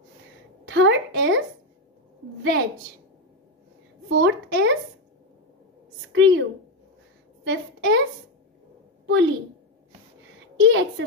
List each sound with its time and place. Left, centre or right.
0.7 s a woman's voice: right
4.1 s a woman's voice: right
6.1 s a woman's voice: right
7.4 s a woman's voice: right
9.0 s a sound: right
10.6 s a woman's voice: right